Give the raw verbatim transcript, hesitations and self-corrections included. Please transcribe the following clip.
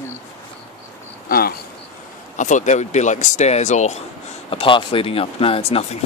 Oh, I thought there would be like stairs or a path leading up. No, it's nothing.